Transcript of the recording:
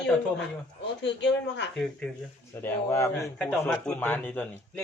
เจ้าโทรมาอยู่ โอ้ถือเยอะแม่นบ่ค่ะ ถืออยู่ แสดงว่ามีผู้โชคผู้หมานนี่ตัวนี้